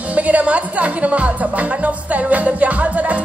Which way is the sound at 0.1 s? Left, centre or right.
Right.